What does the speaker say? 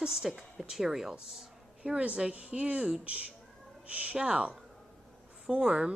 Artistic materials. Here is a huge shell formed.